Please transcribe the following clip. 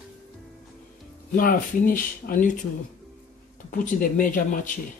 Now I finish. I need to put in the measure match here.